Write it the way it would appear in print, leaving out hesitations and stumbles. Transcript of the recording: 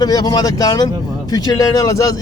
Ve yapamadıklarının fikirlerini alacağız.